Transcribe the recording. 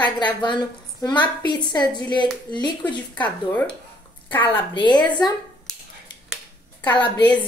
Tá gravando uma pizza de liquidificador calabresa. Calabresa.